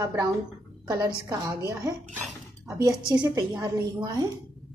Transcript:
Brown colour इसका आ गया है, अभी अच्छे से तैयार नहीं हुआ है।